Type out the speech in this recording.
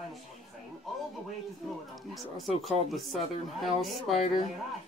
It's also called the southern house spider.